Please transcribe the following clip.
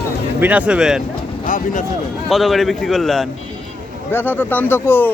বিনা seven. হ্যাঁ, বিনা seven. কত করে বিক্রি করলেন? বেচা তো দাম তো।